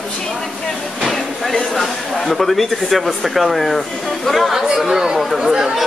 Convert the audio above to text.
Ну поднимите хотя бы стаканы с пивом, алкоголем.